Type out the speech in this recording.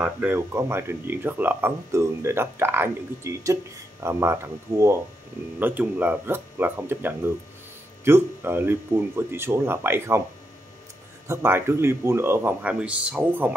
Đều có màn trình diễn rất là ấn tượng để đáp trả những cái chỉ trích mà trận thua nói chung là rất là không chấp nhận được trước Liverpool với tỷ số là 7-0. Thất bại trước Liverpool ở vòng 26 không.